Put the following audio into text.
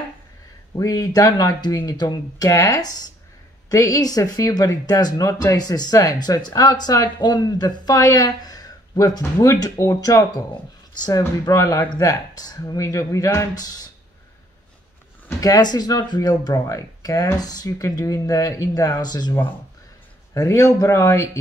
We don't like doing it on gas. There is a few, but it does not taste the same. So it's outside on the fire with wood or charcoal. So we braai like that. We don't. Gas is not real braai. Gas you can do in the house as well. A real braai.